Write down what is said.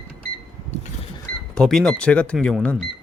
법인 업체 같은 경우는